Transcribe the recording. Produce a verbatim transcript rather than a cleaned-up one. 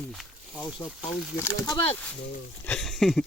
पावसा पाऊस घेतला. हा बघ.